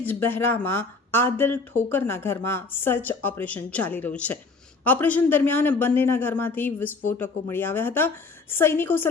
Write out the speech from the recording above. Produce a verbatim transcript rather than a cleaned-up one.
બહેરામાં આદિલ ઠોકરના ઘરમાં search operation ચાલી રહ્યું છે. ઓપરેશન દરમિયાન બંનેના ઘરમાંથી વિસ્ફોટકો મળી આવ્યા હતા. સૈનિકો.